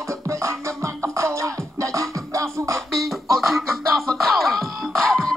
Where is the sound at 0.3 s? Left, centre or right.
Right.